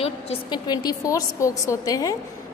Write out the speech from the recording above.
जिसमें 24 स्पोक्स होते हैं।